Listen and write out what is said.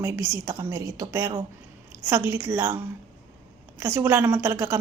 May bisita kami rito pero saglit lang. Kasi wala naman talaga kami.